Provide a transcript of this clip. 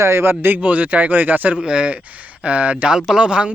এবার দেখবো যে ট্রাই করে গাছের ডালপালাও ভাঙবো।